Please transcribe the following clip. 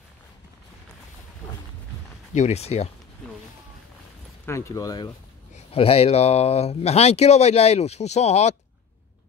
Gyuri, szia! Jó. Hány kiló a Leila? A Leila... Hány kiló vagy, Leilus? 26?